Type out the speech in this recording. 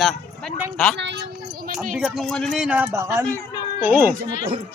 Ha? Bandang gitna yung umano Ang bigat nung ano na yun ha, bakal. Oo. Sa motor.